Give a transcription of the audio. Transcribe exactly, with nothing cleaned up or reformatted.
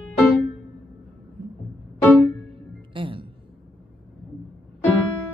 And.